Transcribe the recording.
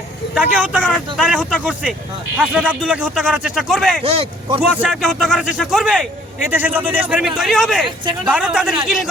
তাকে হত্যা করা, তারে হত্যা করছে। হাসনাত আব্দুল্লাহকে হত্যা করার চেষ্টা করবে, ফুয়াদ সাহেবকে হত্যা করার চেষ্টা করবে। এই দেশে যত দেশপ্রেমিক তৈরি হবে, ভারত তাদেরকে কিনে।